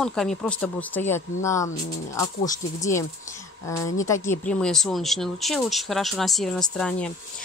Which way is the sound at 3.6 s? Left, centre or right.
Centre.